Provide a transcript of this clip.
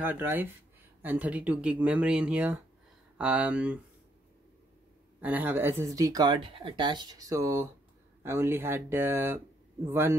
Hard drive and 32 gig memory in here, and I have SSD card attached, so I only had one.